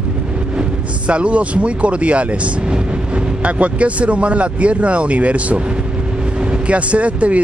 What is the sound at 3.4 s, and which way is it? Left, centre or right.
Speech, right.